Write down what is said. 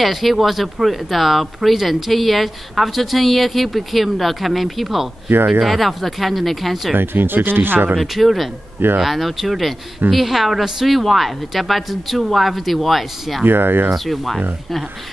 Yes, he was the prison 10 years. After 10 years, he became the common people. He died of the cancer. 1967. They don't have the children. Yeah, no children. He had three wives, but two wives divorced. Yeah. Three wives.